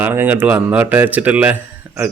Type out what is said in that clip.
ഇങ്ങോട്ട് വന്നോട്ടെ വെച്ചിട്ടുള്ള.